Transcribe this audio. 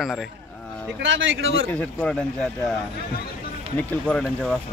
आहे? निखिल शेट कोराड्यांच्या, त्या निखिल कोराड्यांच्या वासरा.